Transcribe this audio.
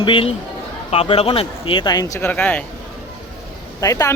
Bill पापड पण आहेत. ये ताईंचे कर काय आहे ताई?